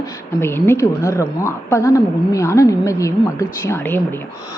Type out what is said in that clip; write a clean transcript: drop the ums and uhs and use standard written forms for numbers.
நம்ம என்றைக்கு உணர்கிறோமோ அப்போ தான் நம்ம உண்மையான நிம்மதியும் மகிழ்ச்சியும் அடைய முடியும்.